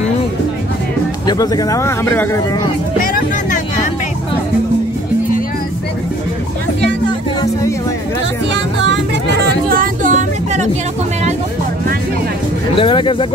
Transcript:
Yo pensé que andaban hambre, va a creer, pero no. Pero no andan hambre. Yo sí ando hambre, pero quiero comer algo formal. De verdad que se